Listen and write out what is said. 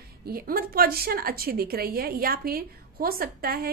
मतलब पोजीशन अच्छी दिख रही है, या फिर हो सकता है।